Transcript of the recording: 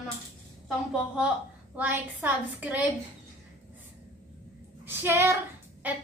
Tong poho like, subscribe, share.